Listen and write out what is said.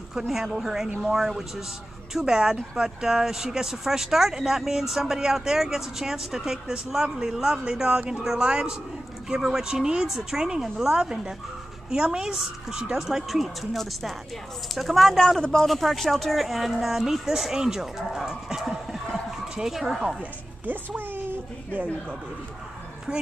Couldn't handle her anymore, which is too bad, but she gets a fresh start, and that means somebody out there gets a chance to take this lovely, lovely dog into their lives, give her what she needs, the training and the love and the yummies, because she does like treats. We noticed that. Yes. So come on down to the Baldwin Park Shelter and meet this angel. Take her home. Yes, this way. There you go, baby.